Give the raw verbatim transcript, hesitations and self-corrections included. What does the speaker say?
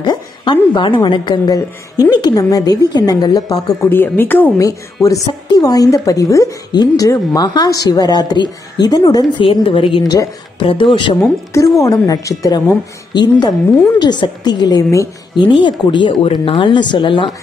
அன்பான வணக்கங்கள். இன்னைக்கு நம்ம தெய்வீக எண்ணங்கள்ல பார்க்கக்கூடிய மிகவுமே ஒரு சக்தி வாய்ந்த பதிவு இன்று மகா சிவராத்திரி. இதனுடன் சேர்ந்து வருகின்ற பிரதோஷமும் திருவோணம் நட்சத்திரமும் இந்த மூன்று சக்திகளையுமே இணையக்கூடிய ஒரு நாள்னு சொல்லலாம்.